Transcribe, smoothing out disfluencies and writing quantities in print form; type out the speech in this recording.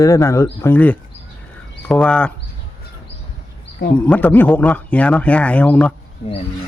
เลยนั่นพญลี เพราะว่า มันต้องมีหกเนาะ แหเนาะ แหห้าแหหกเนาะ แม่น